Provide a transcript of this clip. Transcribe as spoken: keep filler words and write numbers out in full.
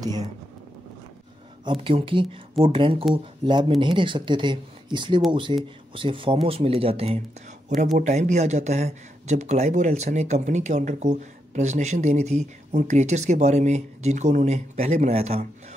है। अब क्योंकि वो ड्रेन को लैब में नहीं रख सकते थे, इसलिए वो उसे उसे फार्म हाउस में ले जाते हैं। और अब वो टाइम भी आ जाता है जब क्लाइव और एल्सा ने कंपनी के ऑनर को प्रेजेंटेशन देनी थी उन क्रिएचर्स के बारे में जिनको उन्होंने पहले बनाया था।